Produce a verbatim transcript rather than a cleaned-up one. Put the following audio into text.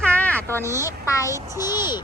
ค่ะ ตัวนี้ไปที่